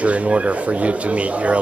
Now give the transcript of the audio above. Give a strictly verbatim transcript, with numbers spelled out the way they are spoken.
In order for you to meet your